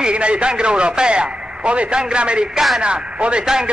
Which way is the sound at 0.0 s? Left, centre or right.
Right.